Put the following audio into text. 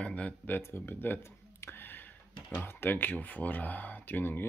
And that will be that. Thank you for tuning in.